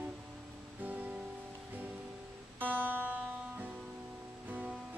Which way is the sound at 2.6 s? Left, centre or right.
Right.